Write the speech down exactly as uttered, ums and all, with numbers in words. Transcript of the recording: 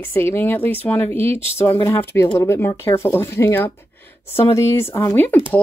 Saving at least one of each, so I'm gonna have to be a little bit more careful opening up some of these. Um, we haven't pulled